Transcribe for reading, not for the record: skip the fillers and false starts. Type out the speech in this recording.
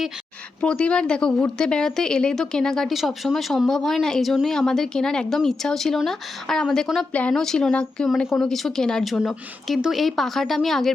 প্রতিবার দেখো ঘুরতে বেড়াতে এলেই তো কেনাকাটি সবসময় সম্ভব হয় না, এই জন্যই আমাদের কেনার একদম ইচ্ছাও ছিল না আর আমাদের কোনো প্ল্যানও ছিল না মানে কোনো কিছু কেনার জন্য। কিন্তু এই পাখাটা আমি আগের।